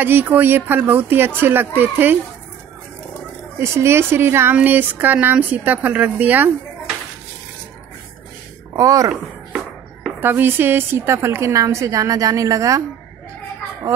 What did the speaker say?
जी को ये फल बहुत ही अच्छे लगते थे, इसलिए श्री राम ने इसका नाम सीताफल रख दिया और तभी से सीताफल के नाम से जाना जाने लगा।